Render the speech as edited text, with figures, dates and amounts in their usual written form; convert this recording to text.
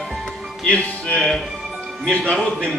Із міжнародним.